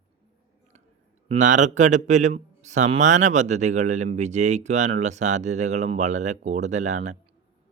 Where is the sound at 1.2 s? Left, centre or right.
Right.